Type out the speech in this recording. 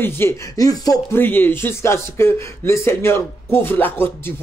Il faut prier jusqu'à ce que le Seigneur couvre la Côte d'Ivoire.